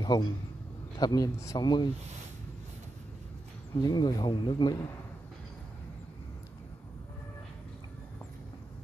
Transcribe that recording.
Hùng thập niên 60, những người hùng nước Mỹ.